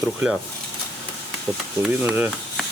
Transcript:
Трухляк. Тобто він вже.